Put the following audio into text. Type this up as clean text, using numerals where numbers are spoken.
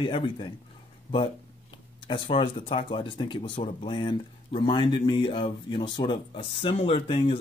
Everything. But as far as the taco, I just think it was sort of bland. Reminded me of, you know, sort of a similar thing.